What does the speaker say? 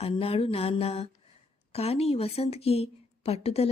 అన్నాడు నాన్న. కానీ వసంత్కి పట్టుదల.